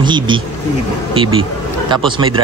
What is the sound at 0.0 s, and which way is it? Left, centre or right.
Speech, centre.